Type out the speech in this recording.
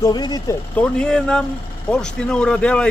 To vidite, to nije nam opština uradila.